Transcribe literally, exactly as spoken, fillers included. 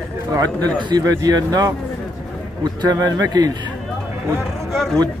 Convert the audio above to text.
عندنا الكسيبه ديالنا والثمن ما كاينش.